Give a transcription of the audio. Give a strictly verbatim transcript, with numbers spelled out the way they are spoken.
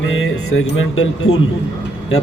आणि सेगमेंटल पूल या.